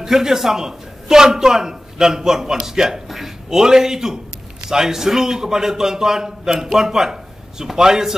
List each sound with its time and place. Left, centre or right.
0.0 s a man's voice: centre